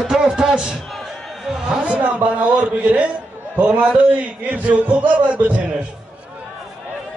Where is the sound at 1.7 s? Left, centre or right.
Right.